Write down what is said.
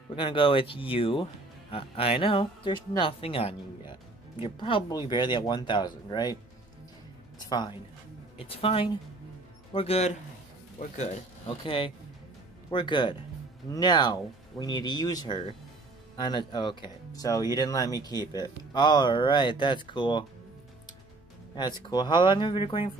We're going to go with you. I know, there's nothing on you yet. You're probably barely at 1,000, right? It's fine. It's fine. We're good. We're good. Okay? We're good. Now, we need to use her on a... Okay, so you didn't let me keep it. Alright, that's cool. That's cool. How long have we been recording for?